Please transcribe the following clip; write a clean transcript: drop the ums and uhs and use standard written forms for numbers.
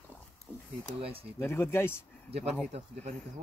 Hito guys, hito. Very good guys. Japan hito, Japan hito.